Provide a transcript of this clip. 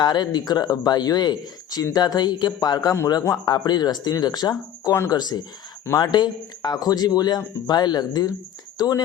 ચારે દીકરા ભાઈઓએ ચિંતા થઈ કે પારકા મુલકમાં આપણી વસ્તીની રક્ષા કોણ કરશે? માટે આખોજી બોલ્યા, ભાઈ લખધીર, તું ને